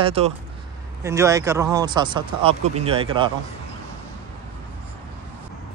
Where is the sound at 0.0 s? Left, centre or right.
Centre.